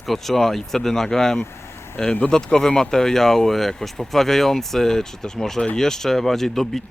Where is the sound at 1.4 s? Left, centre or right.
Left.